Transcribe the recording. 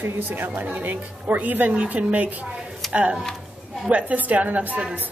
You're using outlining in ink, or even you can make wet this down enough so that it's